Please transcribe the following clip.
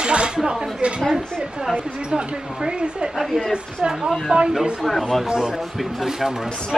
That's not going to be appropriate today because it's not gluten free, is it? Let me just, I'll find you some. I might as well speak to the camera.